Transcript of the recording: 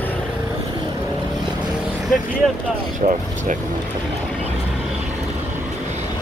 شوف مساكن.